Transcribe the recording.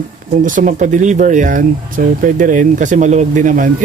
Kung gusto magpa-deliver yan, so pwede rin kasi maluwag din naman.